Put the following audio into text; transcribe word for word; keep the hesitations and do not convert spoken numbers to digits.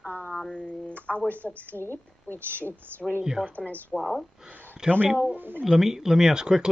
um, hours of sleep, which it's really Yeah. important as well. Tell me, So let me let me ask quickly.